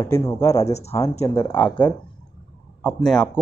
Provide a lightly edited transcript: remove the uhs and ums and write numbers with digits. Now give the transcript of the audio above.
कठिन होगा राजस्थान के अंदर आकर अपने आप को।